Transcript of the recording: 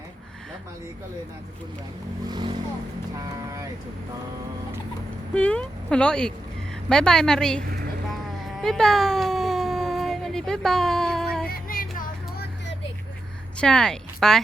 แล้วมารีก็เลยนามสกุลเหมือน ใช่ถูกต้อง หืมหัวเราะอีก bye bye มารี บ๊ายบาย bye bye มารี bye bye แน่นอนเพราะว่าเจอเด็ก ใช่ ไป